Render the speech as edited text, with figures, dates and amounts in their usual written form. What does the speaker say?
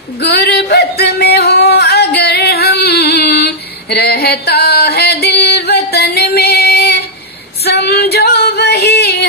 गुर्बत में हो अगर हम, रहता है दिल वतन में, समझो वही।